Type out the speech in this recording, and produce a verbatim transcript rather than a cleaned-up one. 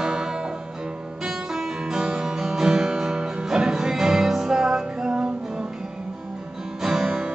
When it feels like I'm walking.